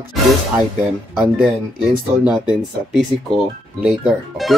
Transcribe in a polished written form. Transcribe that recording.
This item and then i-install natin sa PC ko later. Okay?